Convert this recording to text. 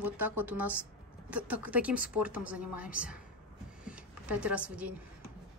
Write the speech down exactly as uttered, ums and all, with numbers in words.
Вот так вот у нас так, таким спортом занимаемся. По пять раз в день.